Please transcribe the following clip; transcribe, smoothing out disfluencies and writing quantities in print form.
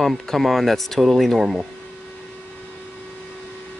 Pump come on, that's totally normal.